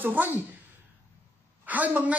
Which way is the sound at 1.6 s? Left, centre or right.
Right.